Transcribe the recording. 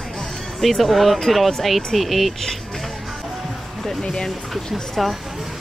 These are all $2.80 each. I don't need any of the kitchen stuff.